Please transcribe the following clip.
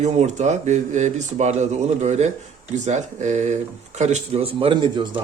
Yumurta, bir su bardağı da onu böyle güzel karıştırıyoruz, marine ediyoruz daha.